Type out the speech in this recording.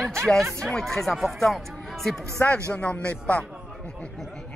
Ponctuation est très importante. C'est pour ça que je n'en mets pas.